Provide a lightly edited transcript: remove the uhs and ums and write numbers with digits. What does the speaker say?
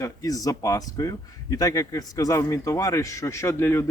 Із запаскою. І так як сказав мій товариш, що для людини.